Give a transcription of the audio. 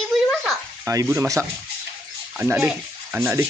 Ibu dia masak? Ah, ibu dia masak. Anak dia.